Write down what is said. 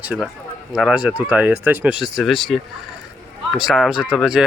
Zobaczymy. Na razie tutaj jesteśmy, wszyscy wyszli. Myślałem, że to będzie.